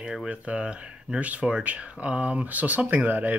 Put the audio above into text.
Here with NurseForge. So something that